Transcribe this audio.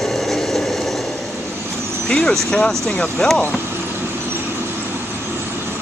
Peter's casting a bell.